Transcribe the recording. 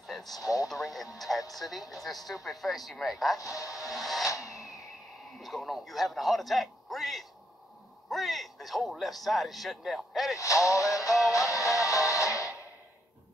Smoldering intensity. It's a stupid face you make. Huh? What's going on? You having a heart attack? Breathe. Breathe. His whole left side is shutting down. Eddie. All in the wonderful.